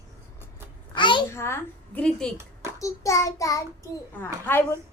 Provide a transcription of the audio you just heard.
आणि हा ग्रितिक. हा, हाय बोल.